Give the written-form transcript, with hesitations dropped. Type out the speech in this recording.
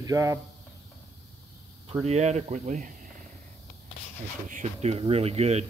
Job pretty adequately. Actually, should do it really good.